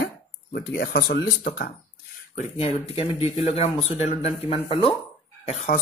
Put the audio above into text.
গতিকে 140 টকা। গতিকে আমি 2 কিলোগ্ৰাম মচুৰ দাইলৰ দাম কিমান পালো? এশ।